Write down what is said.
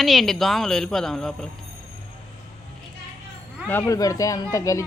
కానివ్వండి, దోమలు, వెళ్ళిపోదాం లోపలికి. లోపల పెడితే అంత గలీజ్.